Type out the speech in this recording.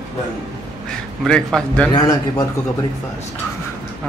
Breakfast done. Haryana के बालकों का ब्रेकफास्ट।